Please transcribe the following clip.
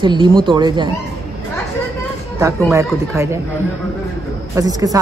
लीमू तोड़े जाएं ताकि उमैर को दिखाई जाए। बस इसके साथ।